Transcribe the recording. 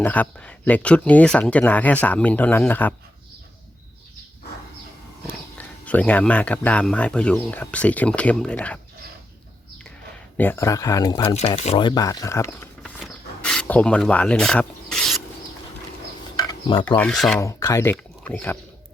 นะครับ เหล็กชุดนี้สันจะหนาแค่ 3 มิลเท่านั้นนะครับ สวยงามมากครับด้ามไม้พยุงครับสีเข้มๆเลยนะครับ เนี่ยราคา 1,800 บาทนะครับ คมหวานๆเลยนะครับ มาพร้อมซองคายเด็กนี่ครับ